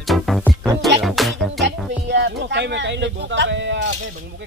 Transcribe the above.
Đừng tránh gì, đừng tránh vì Cây bữa tao về bứng một cái.